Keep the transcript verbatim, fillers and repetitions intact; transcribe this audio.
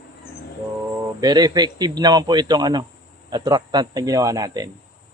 So, very effective naman po itong ano, attractant na ginawa natin.